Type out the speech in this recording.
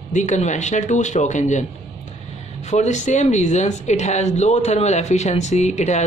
the conventional two-stroke engine. For the same reasons, it has low thermal efficiency, it has